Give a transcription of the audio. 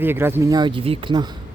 Якраз міняють вікна.